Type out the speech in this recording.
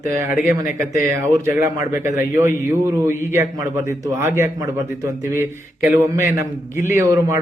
ಅಡುಗೆ ಮನೆ ಕತೆ, ಅವ್ರು ಜಗಳ ಮಾಡ್ಬೇಕಾದ್ರೆ ಅಯ್ಯೋ ಇವರು ಈಗ ಯಾಕೆ ಮಾಡಬಾರ್ದಿತ್ತು, ಆಗ ಯಾಕೆ ಮಾಡಬಾರ್ದಿತ್ತು ಅಂತೀವಿ. ಕೆಲವೊಮ್ಮೆ ನಮ್ ಗಿಲ್ಲಿ ಅವರು.